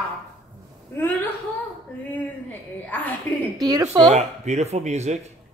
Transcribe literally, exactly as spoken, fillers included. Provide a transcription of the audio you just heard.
Beautiful music. Beautiful. Slow down. Beautiful music.